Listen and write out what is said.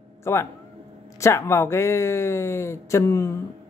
Các bạn chạm vào cái chân.